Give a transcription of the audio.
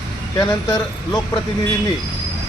त्यानंतर लोकप्रतिनिधींनी.